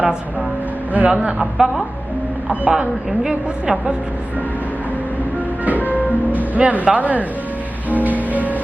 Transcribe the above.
알아줘라. 근데 나는 아빠 연기 꾸준히 아껴서 좋겠어. 왜냐면 나는.